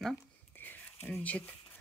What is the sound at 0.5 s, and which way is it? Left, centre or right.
Whispering, left.